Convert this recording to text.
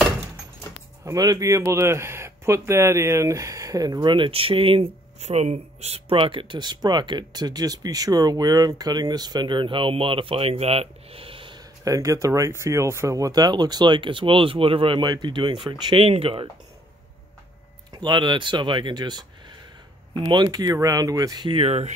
I'm going to be able to put that in and run a chain from sprocket to sprocket to just be sure where I'm cutting this fender and how I'm modifying that, and get the right feel for what that looks like, as well as whatever I might be doing for a chain guard. A lot of that stuff I can just monkey around with here.